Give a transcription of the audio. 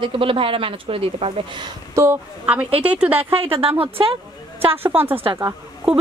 বলে ভাইয়ারা ম্যানেজ করে দিতে পারবে। তো আমি এটা একটু দেখাই, এটার দাম হচ্ছে 450 টাকা। খুবই।